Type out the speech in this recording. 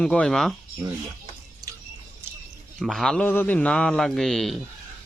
কই মা? ভালো যদি না লাগে।